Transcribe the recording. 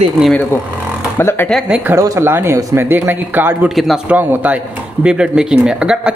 देखनी है मेरे को, मतलब अटैक नहीं, खरोच लानी है उसमें, देखना कि कार्डबोर्ड कितना स्ट्रांग होता है बेब्लेड मेकिंग में। अगर।